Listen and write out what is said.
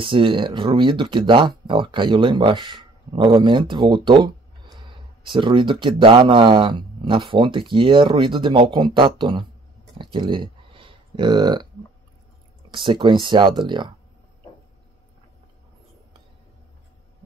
Esse ruído que dá, ó, caiu lá embaixo. Novamente, voltou. Esse ruído que dá na fonte aqui é ruído de mau contato, né? Aquele sequenciado ali, ó.